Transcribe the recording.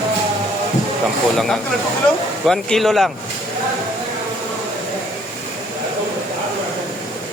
10 lang ang 1 kilo lang.